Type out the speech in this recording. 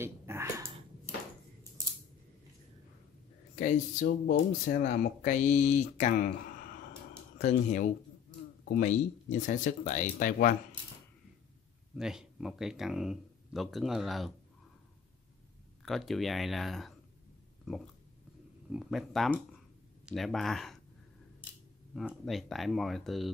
Cây số 4 sẽ là một cây cần thương hiệu của Mỹ nhưng sản xuất tại Taiwan. Đây, một cây cần độ cứng L, có chiều dài là 1m8 03. Đó, đây tải mồi từ.